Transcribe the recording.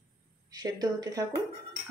সেদ্ধ হতে থাকুক।